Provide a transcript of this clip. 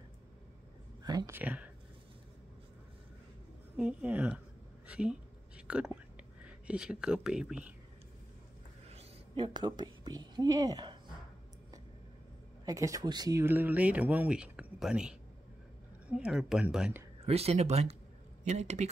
Aren't ya? Yeah. See? It's a good one. It's a good baby. You're a good baby. Yeah. I guess we'll see you a little later, won't we, Bunny? Yeah, or Bun Bun. Or Cinnabon. You like to be